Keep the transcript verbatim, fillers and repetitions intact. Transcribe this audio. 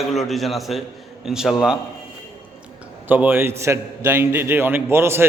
এগুলো ডিজাইন আছে ইনশাল্লাহ। তবে এই সেট ডাইনিং অনেক বড় সাইজ।